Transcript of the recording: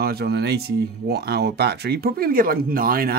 On an 80 watt hour battery, you're probably gonna get like 9